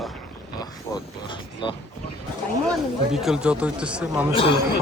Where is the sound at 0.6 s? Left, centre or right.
Centre.